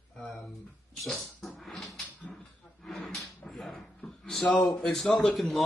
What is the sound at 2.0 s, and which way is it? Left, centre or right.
Dog, left.